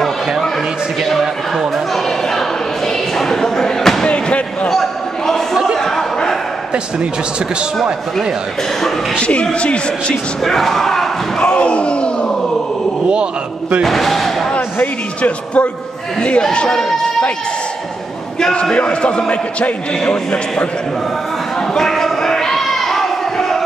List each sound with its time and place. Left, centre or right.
3.2 s slam: centre
4.6 s a sound: centre
9.2 s a man's voice: left
10.4 s speech: centre
11.4 s a sound: left
13.1 s a man's voice: centre
13.8 s speech: centre
14.8 s a man's voice: left
16.2 s speech: centre
18.4 s a man's voice: centre
21.7 s crowd: centre